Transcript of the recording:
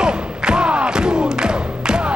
Facundo!